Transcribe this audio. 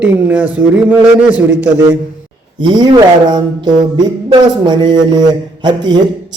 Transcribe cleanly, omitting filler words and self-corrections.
ವೋಟಿಂಗ್ನ ಸುರಿಮಳೆನೇ ಸುರಿತದೆ. ಈ ವಾರ ಅಂತೂ ಬಿಗ್ ಬಾಸ್ ಮನೆಯಲ್ಲಿ ಅತಿ ಹೆಚ್ಚು.